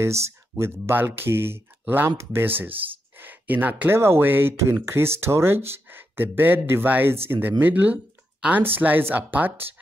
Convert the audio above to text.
With bulky lamp bases. In a clever way to increase storage, the bed divides in the middle and slides apart.